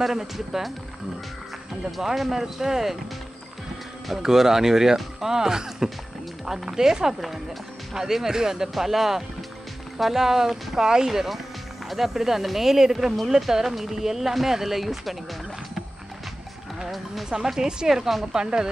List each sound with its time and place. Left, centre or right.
0.0 s speech: centre
1.9 s speech: centre
4.1 s speech: centre
11.1 s speech: centre
16.9 s speech: centre
17.3 s speech: centre
17.8 s speech: centre
18.3 s speech: right